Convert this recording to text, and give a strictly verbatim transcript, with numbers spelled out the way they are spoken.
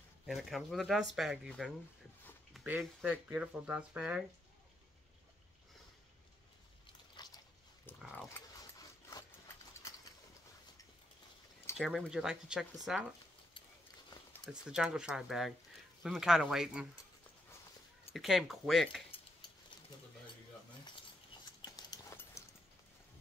And it comes with a dust bag even. Big, thick, beautiful dust bag. Wow. Jeremy, would you like to check this out? It's the Jungle Tribe bag. We've been kind of waiting. It came quick. Is that the bag you got me?